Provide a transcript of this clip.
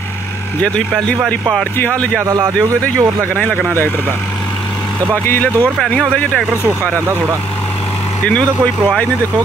जे तुसीं पैह्ली बारी पाड़ च ही हल ज़्यादा ला देओगे ते जोर लग्गना ही लग्गना ट्रैक्टर दा। ते बाकी जिसलै दोहर पैनी ऐ, ओह्दे च ट्रैक्टर सौखा रैंह्दा थोह्ड़ा। इन्नू ते कोई परवाह ही निं। दिक्खो।